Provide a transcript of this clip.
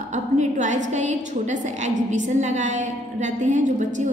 अपने टॉयज का एक छोटा सा एग्जीबिशन लगाए रहते हैं। जो बच्चे।